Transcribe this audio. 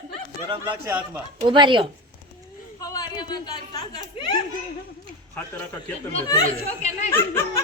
ગરમ લાગશે હાથમાં. ઉભા રહ્યો. ખાતર આખા ખેતરને થઈ રહે.